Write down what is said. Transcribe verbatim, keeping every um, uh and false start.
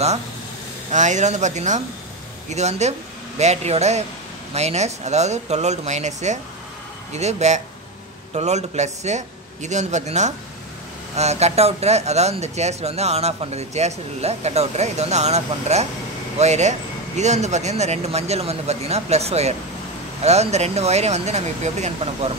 தான். இதில் வந்து பார்த்திங்கன்னா இது வந்து பேட்டரியோட மைனஸ், அதாவது twelve volt minus, இது பே twelve volt plus. இது வந்து பார்த்திங்கன்னா கட் அவுட்ரு, அதாவது இந்த சேஸில் வந்து ஆன் ஆஃப் பண்ணுறது, சேஸில் இல்லை கட் அவுட்ரு, இது வந்து ஆன் ஆஃப் பண்ணுற ஒயரு. இது வந்து பார்த்திங்கன்னா இந்த ரெண்டு மஞ்சள் வந்து பார்த்திங்கன்னா ப்ளஸ் ஒயர். அதாவது இந்த ரெண்டு ஒயரையும் வந்து நம்ம இப்போ எப்படி கனெக்ட் பண்ண போகிறோம்.